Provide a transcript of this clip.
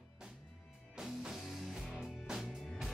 (no speech)